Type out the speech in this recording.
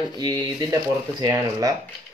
ഇതിന്റെ പുറത്ത് ചെയ്യാനുള്ള.